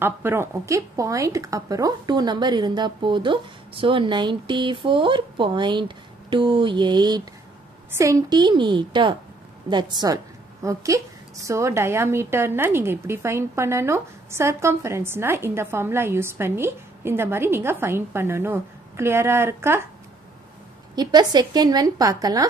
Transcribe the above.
அப்புறம், ஓகே, பாயிண்ட்க்கு அப்புறம் two number இருந்தால் போதும். So 94.28 centimetre, that's all. Okay, so டயாமீட்டர்னா நீங்கள் இப்படி ஃபைண்ட் பண்ணணும், சர்க்கம்ஃபரன்ஸ்னா இந்த ஃபார்முலா யூஸ் பண்ணி இந்த மாதிரி நீங்கள் ஃபைண்ட் பண்ணணும். கிளியரா இருக்கா? இப்போ செகண்ட் ஒன் பார்க்கலாம்.